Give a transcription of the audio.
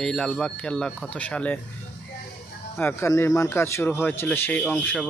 এই লালবাগ কেল্লা কত সালে নির্মাণ কাজ শুরু হয়েছিল সেই অংশ।